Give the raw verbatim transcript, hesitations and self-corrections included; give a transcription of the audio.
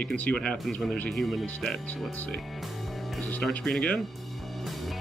You can see what happens when there's a human instead. So let's see. There's a start screen again.